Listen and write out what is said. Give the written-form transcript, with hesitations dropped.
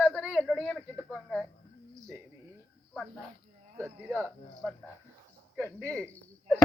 என்னுடைய விட்டுட்டு போங்க. தேவி. மன்னா. சந்திரா. மன்னா. கண்டி.